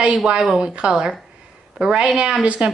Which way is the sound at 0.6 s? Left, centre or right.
Right.